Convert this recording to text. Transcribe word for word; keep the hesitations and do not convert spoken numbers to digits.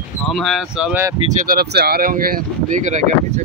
हम हैं, सब है, पीछे तरफ से आ रहे होंगे, दिख रहा है क्या पीछे?